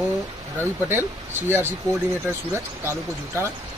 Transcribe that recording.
હું રવિ Patel, CRC coordinator, Surat, તાલુકો જોટાણા.